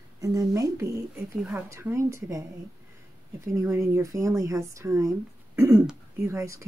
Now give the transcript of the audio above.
And then maybe if you have time today, if anyone in your family has time, you guys can.